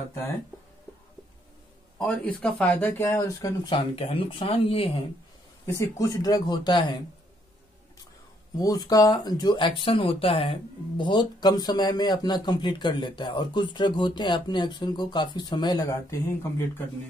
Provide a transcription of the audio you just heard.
जाता है। और इसका फायदा क्या है और इसका नुकसान क्या है? नुकसान ये है, जैसे कुछ ड्रग होता है वो उसका जो एक्शन होता है बहुत कम समय में अपना कंप्लीट कर लेता है, और कुछ ड्रग होते हैं अपने एक्शन को काफी समय लगाते हैं कंप्लीट करने।